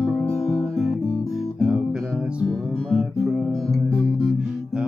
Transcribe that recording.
pride? How could I swallow my pride? How